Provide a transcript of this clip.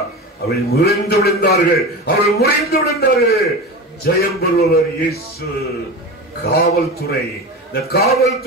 அவர்கள் முறிந்து விழுந்தார்கள், அவர்கள் முறிந்து விழுந்தார்கள். ஜெயம் பெறுபவர் இயேசு. காவல்துறை, இந்த காவல்துறை.